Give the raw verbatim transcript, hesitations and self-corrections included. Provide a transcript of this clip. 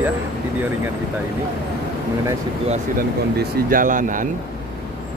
Ya, video ringan kita ini mengenai situasi dan kondisi jalanan.